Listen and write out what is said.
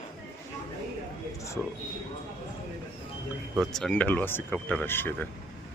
So ಇವತ್ತು Sunday ಅಲ್ವಾ, ಸಿಕ್ಕಾಪಟ್ಟೆ ರಶ್ ಇದೆ.